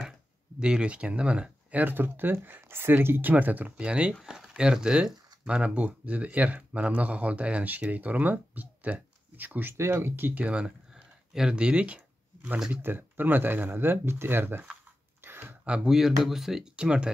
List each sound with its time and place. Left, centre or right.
0.6 s speech: centre
3.7 s speech: centre
9.8 s speech: right
10.4 s a sound: centre
12.5 s speech: centre
12.8 s speech: right
15.2 s a sound: right
15.6 s speech: centre
15.9 s speech: centre